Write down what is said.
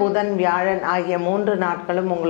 புதன், வியாழன் ஆகிய 3 நாட்களும் உங்களுக்கு.